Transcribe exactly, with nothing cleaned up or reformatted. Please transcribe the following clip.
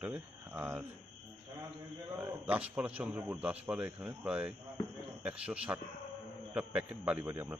আর দাসপাড়া, চন্দ্রপুর দাসপাড়া, এখানে প্রায় একশো ষাটটা প্যাকেট বাড়ি বাড়ি আমরা।